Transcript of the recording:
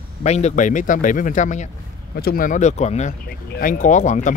Banh được 70% anh ạ. Nói chung là nó được khoảng, anh có khoảng tầm.